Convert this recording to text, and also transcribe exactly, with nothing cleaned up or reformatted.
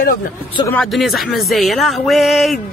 لبنى. بصوا يا جماعة الدنيا زحمة إزاي، يا لهوي.